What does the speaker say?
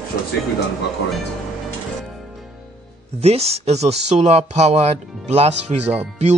Short circuit and overcurrent. This is a solar-powered blast freezer built.